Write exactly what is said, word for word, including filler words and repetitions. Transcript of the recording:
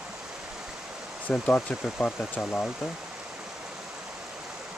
Se întoarce pe partea cealaltă.